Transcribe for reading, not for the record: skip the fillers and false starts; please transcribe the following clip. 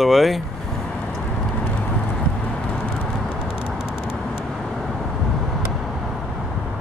Way.